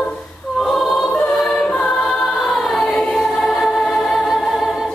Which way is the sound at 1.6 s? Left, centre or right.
Left.